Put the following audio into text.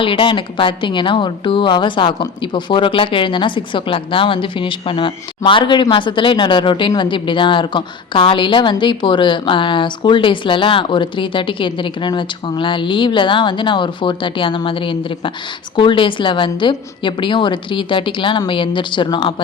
சாலிடாக எனக்கு பார்த்தீங்கன்னா ஒரு 2 ஹவர்ஸ் ஆகும். இப்போ 4 o'clock எழுந்தேன்னா 6 o'clock தான் வந்து ஃபினிஷ் பண்ணுவேன். மார்கழி மாதத்தில் என்னோடய ரொட்டீன் வந்து இப்படி தான் இருக்கும். காலையில் வந்து இப்போ ஒரு ஸ்கூல் டேஸ்லலாம் ஒரு 3:30க்கு எந்திரிக்கிறேன்னு வச்சுக்கோங்களேன். லீவில் தான் வந்து நான் ஒரு 4:30 அந்த மாதிரி எந்திரிப்பேன். ஸ்கூல் டேஸில் வந்து எப்படியும் ஒரு 3:30க்கெலாம் நம்ம எந்திரிச்சிடணும். அப்போ.